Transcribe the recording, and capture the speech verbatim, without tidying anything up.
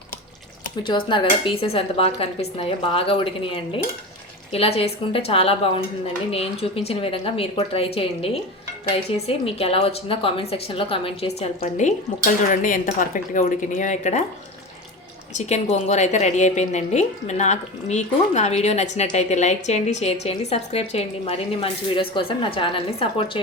మీరు చూస్తున్నారు కదా, పీసెస్ ఎంత బాగా కనిపిస్తున్నాయో, బాగా ఉడికినాయండి. ఇలా చేసుకుంటే చాలా బాగుంటుందండి. నేను చూపించిన విధంగా మీరు కూడా ట్రై చేయండి. ట్రై చేసి మీకు ఎలా వచ్చిందో కామెంట్ సెక్షన్లో కామెంట్ చేసి చెప్పండి. ముక్కలు చూడండి ఎంత పర్ఫెక్ట్గా ఉడికినాయో. ఇక్కడ చికెన్ గోంగూర అయితే రెడీ అయిపోయిందండి. నాకు మీకు నా వీడియో నచ్చినట్టయితే లైక్ చేయండి, షేర్ చేయండి, సబ్స్క్రైబ్ చేయండి. మరిన్ని మంచి వీడియోస్ కోసం నా ఛానల్ని సపోర్ట్ చేయండి.